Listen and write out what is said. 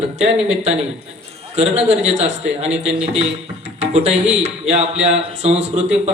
तर त्या निमित्ताने करणं गरजेचं असते आणि त्यांनी ते कुठेही या आपल्या संस्कृती.